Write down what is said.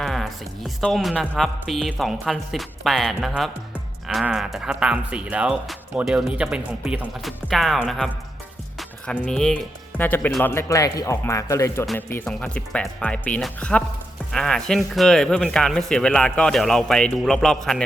สีส้มนะครับ ปี 2018 นะครับ แต่ถ้าตามสีแล้วโมเดลนี้จะเป็นของปี 2019 นะครับ แต่คันนี้น่าจะเป็นล็อตแรก ๆ ที่ออกมาก็เลยจดในปี 2018 ปลายปีนะครับ เช่นเคยเพื่อเป็นการไม่เสียเวลาก็เดี๋ยวเราไปดูรอบๆคัน